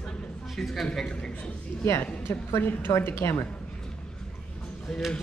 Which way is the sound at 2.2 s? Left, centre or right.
Left.